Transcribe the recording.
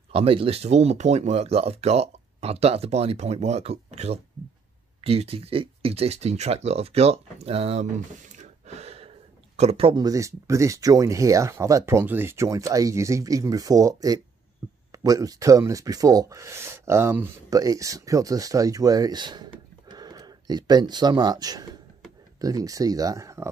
I made a list of all my pointwork that I've got. I don't have to buy any pointwork because I've used the existing track that I've got. Got a problem with this join here. I've had problems with this join for ages, even before it, well, it was terminus before. But it's got to the stage where it's bent so much. Don't think you can see that.